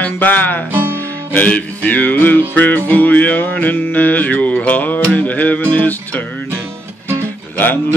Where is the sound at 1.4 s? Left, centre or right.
Left.